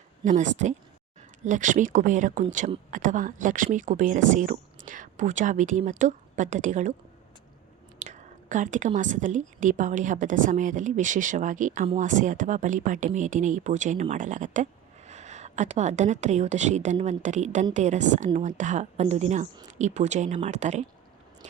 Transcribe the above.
ನಮಸ್ತೆ. ಲಕ್ಷ್ಮೀ ಕುಬೇರ ಕುಂಚಂ ಅಥವಾ ಲಕ್ಷ್ಮೀ ಕುಬೇರ ಸೇರು ಪೂಜಾ ವಿಧಿ ಮತ್ತು ಪದ್ಧತಿಗಳು. ಕಾರ್ತಿಕ ಮಾಸದಲ್ಲಿ ದೀಪಾವಳಿ ಹಬ್ಬದ ಸಮಯದಲ್ಲಿ ವಿಶೇಷವಾಗಿ ಅಮಾವಾಸ್ಯೆ ಅಥವಾ ಬಲಿಪಾಡ್ಯಮಿಯ ದಿನ ಈ ಪೂಜೆಯನ್ನು ಮಾಡಲಾಗುತ್ತೆ. ಅಥವಾ ಧನತ್ರಯೋದಶಿ, ಧನ್ವಂತರಿ, ಧನ್ತೇರಸ್ ಅನ್ನುವಂತಹ ಒಂದು ದಿನ ಈ ಪೂಜೆಯನ್ನು ಮಾಡ್ತಾರೆ.